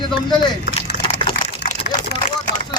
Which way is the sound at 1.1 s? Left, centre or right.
Left.